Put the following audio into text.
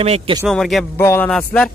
22 shu nomerga bog'lanasizlar.